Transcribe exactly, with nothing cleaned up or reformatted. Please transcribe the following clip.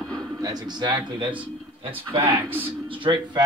That's exactly, that's, that's facts. Straight facts.